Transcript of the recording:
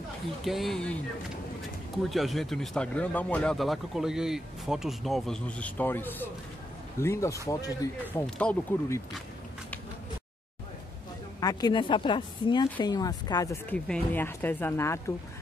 E quem curte a gente no Instagram, dá uma olhada lá que eu coloquei fotos novas nos stories. Lindas fotos de Pontal do Coruripe. Aqui nessa pracinha tem umas casas que vendem artesanato.